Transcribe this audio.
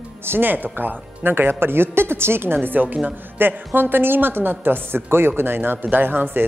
死ねとか、なんかやっぱり言ってた地域なんですよ、沖縄で。本当に今となってはすっごい良くないなって大反省。